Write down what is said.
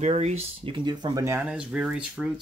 Berries, you can do it from bananas, various fruits.